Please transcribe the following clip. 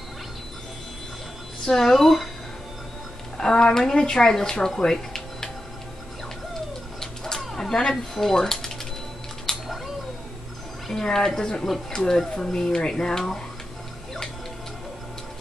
So, I'm going to try this real quick. I've done it before. Yeah, it doesn't look good for me right now.